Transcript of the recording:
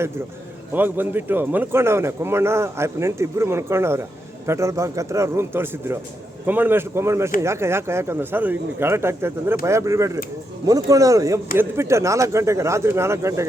ಇದ್ರು. ಅವಾಗ ಬಂದುಬಿಟ್ಟು ಮನ್ಕೊಂಡವನೆ ಕೊಮ್ಮಣ್ಣ, ಆಯ್ತು ನೆಂಟು ಇಬ್ಬರು ಮನ್ಕೊಂಡವ್ರೆ. ಪೆಟ್ರೋಲ್ ಬಂಕ್ ಹತ್ರ ರೂಮ್ ತೋರಿಸಿದ್ರು. ಕೊಮ್ಮಣ್ಣ ಮೇಷ್ಟ್ರು, ಕೊಮ್ಮಣ್ಣ ಮೇಷ್ಟ್ರು, ಯಾಕೆ ಯಾಕೆ ಯಾಕಂದ್ರೆ, ಸರ್ ಹಿಂಗೆ ಗಲಾಟೆ ಆಗ್ತೈತೆ ಅಂದರೆ ಭಯ ಬೀಳಬೇಡ್ರಿ. ಮನ್ಕೊಂಡವ್ರು ಎದ್ಬಿಟ್ಟೆ 4 ಗಂಟೆಗೆ, ರಾತ್ರಿ 4 ಗಂಟೆಗೆ.